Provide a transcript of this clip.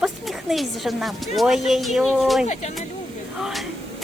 Посміхнись же нам. Ой-ой-ой. Она любит.